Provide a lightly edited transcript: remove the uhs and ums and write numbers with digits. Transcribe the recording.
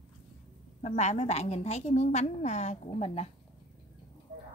Mấy bạn nhìn thấy cái miếng bánh của mình nè.